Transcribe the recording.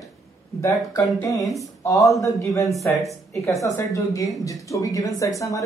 That contains all the given sets, एक ऐसा set जो भी गिवन सेट्स हैं हमारे।